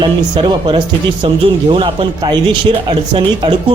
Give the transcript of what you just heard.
सर्व परिस्थिती समजून घेऊन आपण कायदेशीर अडचणीत अडकू.